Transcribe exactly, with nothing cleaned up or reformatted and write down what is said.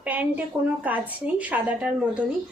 প্যান্টে কোনো কাজ নেই, সাদাটার মতনই।